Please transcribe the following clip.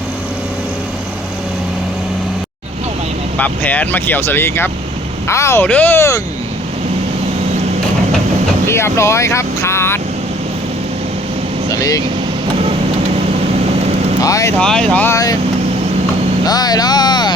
ปรับแผนมาเกี่ยวสลิงครับ อ้าวดึง เรียบร้อยครับขาด สลิง ถอยถอยถอย เลยเลย